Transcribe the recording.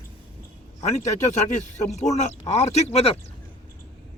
आणि त्याच्यासाठी संपूर्ण आर्थिक मदत.